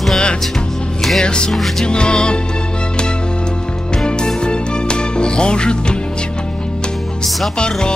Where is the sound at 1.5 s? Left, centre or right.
Centre.